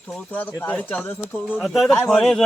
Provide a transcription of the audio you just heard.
થોડું થોડા તો કાળી ચૌદસ નું થોડું થોડું દેખાય અત્યારે તો ફરે જ.